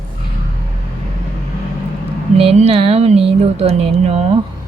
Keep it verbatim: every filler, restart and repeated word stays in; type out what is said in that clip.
เน้นนะวันนี้ดูตัวเน้นเนาะ